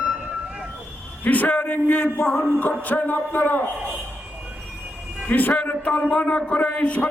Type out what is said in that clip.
কিসের ইঙ্গিত বহন করছেন আপনারা? কিসের তালবানা করে এই?